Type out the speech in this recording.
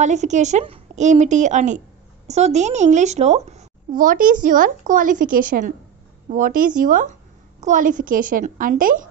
Qualification ఏమిటి అని. So దీన్ని ఇంగ్లీష్లో what is your qualification, what is your qualification అంటే.